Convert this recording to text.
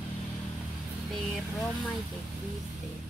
De Roma y de Twitter.